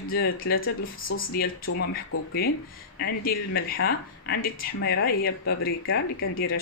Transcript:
ثلاثة الفصوص ديال الثومه محكوكين، عندي الملحة، عندي التحميره هي البابريكا اللي كنديرها.